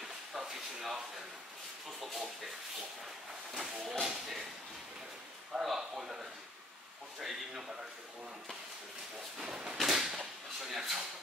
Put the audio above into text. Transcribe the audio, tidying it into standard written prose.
2つ一緒に合わせてやるの。そうするとこう来て、こう、こう来て、彼はこういう形、こっちは入り身の形でこうなんですけど、こう一緒にやると。